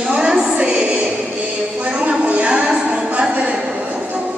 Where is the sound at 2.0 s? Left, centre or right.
Right.